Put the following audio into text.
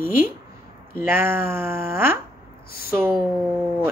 لا، ሶ.